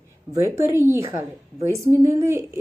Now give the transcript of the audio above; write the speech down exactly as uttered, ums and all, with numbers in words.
Ви переїхали, ви змінили.